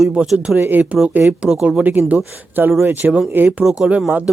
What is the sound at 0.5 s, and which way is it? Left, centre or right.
Speech, right.